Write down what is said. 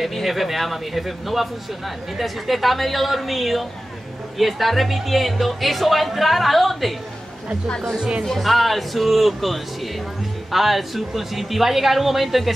Mi jefe me ama, mi jefe no va a funcionar. Mientras si usted está medio dormido y está repitiendo, ¿eso va a entrar a dónde? Al subconsciente. Al subconsciente. Al subconsciente. Y va a llegar un momento en que